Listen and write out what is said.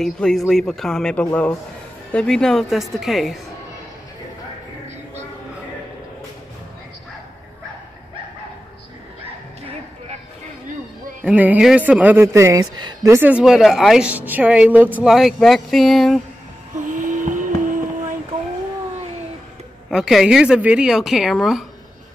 Please leave a comment below. Let me know if that's the case. And then here's some other things. This is what an ice tray looked like back then. Oh my God. Okay, here's a video camera.